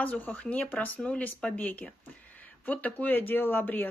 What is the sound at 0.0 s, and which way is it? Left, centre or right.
Speech, left.